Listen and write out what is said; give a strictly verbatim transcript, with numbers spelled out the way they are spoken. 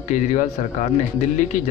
केजरीवाल सरकार ने दिल्ली की।